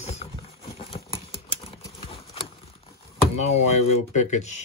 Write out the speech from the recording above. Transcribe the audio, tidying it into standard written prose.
Now I will package.